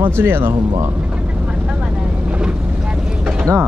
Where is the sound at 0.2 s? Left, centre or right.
Right.